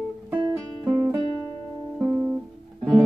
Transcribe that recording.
(no speech)